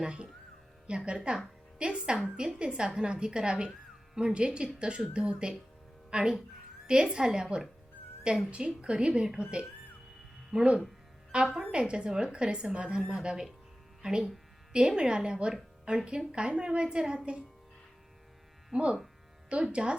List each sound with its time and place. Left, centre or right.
0.0 s a woman's voice: right
8.4 s a woman's voice: right
18.7 s a woman's voice: right